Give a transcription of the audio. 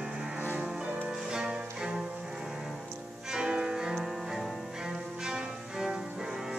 (no speech)